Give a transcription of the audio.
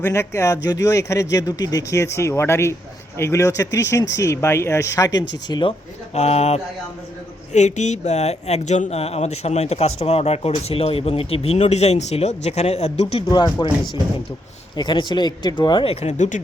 যদিও এখানে যে দুটি দেখিয়েছি অর্ডারই, এগুলি হচ্ছে 30 ইঞ্চি বাই 60 ইঞ্চি ছিল। এটি একজন আমাদের সম্মানিত কাস্টমার অর্ডার করেছিল এবং এটি ভিন্ন ডিজাইন ছিল, যেখানে দুটি ড্রয়ার করে নিয়েছিল, কিন্তু এখানে ছিল একটি ড্রয়ার, এখানে দুটি।